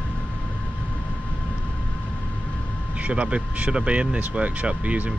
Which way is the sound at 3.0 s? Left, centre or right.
Right.